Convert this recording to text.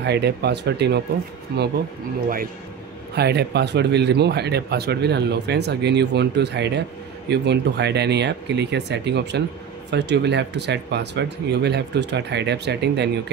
Hide app password in Oppo Mobo mobile. Hide app password will remove, hide app password will unlock. Friends, again you want to hide app, you want to hide any app, click here setting option. First you will have to set password, you will have to start hide app setting, then you can.